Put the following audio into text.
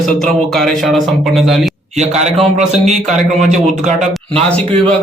सत्र व कार्यशाळा संपन्न झाली. या कार्यक्रमाप्रसंगी कार्यक्रमाचे उद्घाटक नाशिक विभाग.